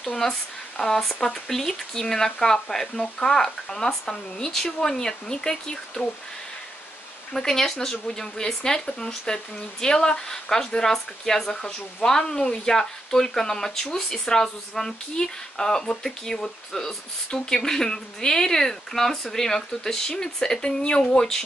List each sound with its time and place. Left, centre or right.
0.2 s speech: centre
7.3 s speech: centre